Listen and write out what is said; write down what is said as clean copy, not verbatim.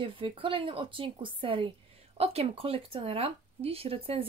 W kolejnym odcinku z serii Okiem kolekcjonera. Dziś recenzja.